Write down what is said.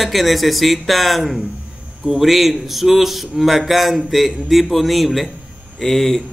Que necesitan cubrir sus vacantes disponibles.